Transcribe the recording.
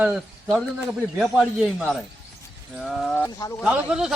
તળજો ને કે પેલી ભે પાડી જાય મારે. ચાલુ કરજો.